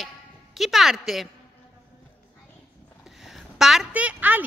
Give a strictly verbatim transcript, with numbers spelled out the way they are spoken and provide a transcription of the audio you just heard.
Chi parte? Parte Alice.